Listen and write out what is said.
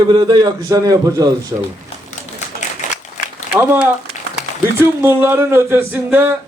De yakışanı yapacağız inşallah. Ama bütün bunların ötesinde.